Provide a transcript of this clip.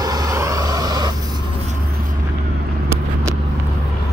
(no speech)